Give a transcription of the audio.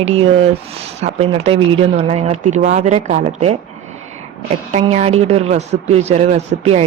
Dears, അപ്പോൾ ഇന്നത്തെ video എന്ന് പറഞ്ഞാൽ ഞങ്ങൾ തിരുവാതിര കാലത്തെ എട്ടങ്ങാടിയുടെ ഒരു റെസിപ്പി, ഒരു ചെറിയ റെസിപ്പി.